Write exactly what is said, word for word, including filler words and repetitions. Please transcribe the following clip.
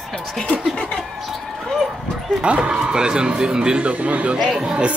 I'm just kidding. ¿Ah? Parece un, un dildo, ¿cómo un dildo? Es